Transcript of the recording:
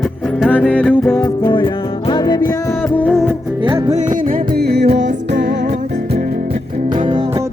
Та не любов твоя, а де б я був, якби не ти, Господь.